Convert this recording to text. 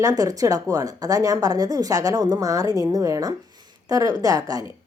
തെറിച്ച് കിടക്കുവാണ്. അതാ ഞാൻ പറഞ്ഞത്, ശകലം ഒന്ന് മാറി നിന്ന് വേണം ഇതാക്കാൻ.